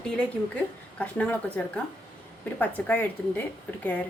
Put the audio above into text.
ചട്ടിയിലേക്ക് നമുക്ക് കഷ്ണങ്ങളൊക്കെ ചേർക്കാം. ഒരു പച്ചക്കായ എടുത്തിട്ടുണ്ട്, ഒരു ക്യാരറ്റ്.